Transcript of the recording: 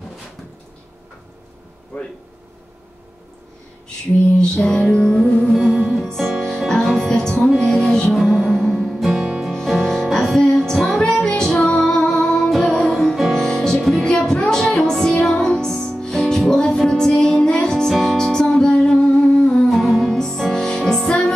Oui. Je suis jalouse à en faire trembler les gens, à faire trembler mes jambes. J'ai plus qu'à plonger en silence, je pourrais flotter inerte tout en balance. Et ça me